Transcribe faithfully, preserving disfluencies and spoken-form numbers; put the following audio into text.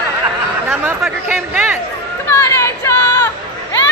That motherfucker came to dance. Come on, Angel!